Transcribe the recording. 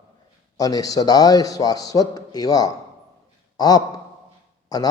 અને સદાય શાશ્વત એવા આપ.